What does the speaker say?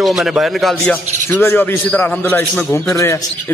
वो मैंने बाहर निकाल दिया। चूजे जो अभी इसी तरह अल्हम्दुलिल्लाह इसमें घूम फिर रहे हैं।